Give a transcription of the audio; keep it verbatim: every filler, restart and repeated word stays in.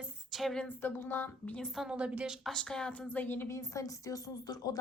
Çevrenizde bulunan bir insan olabilir. Aşk hayatınızda yeni bir insan istiyorsunuzdur. O da